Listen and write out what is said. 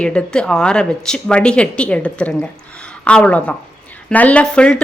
எடுத்து ஆற வச்சு வடிகட்டி எடுத்துருங்க. அவ்வளோதான். நல்லா ஃபில்டர்.